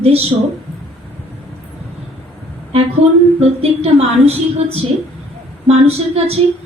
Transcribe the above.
উদ্দেশ্য, এখন প্রত্যেকটা মানুষই হচ্ছে মানুষের কাছে।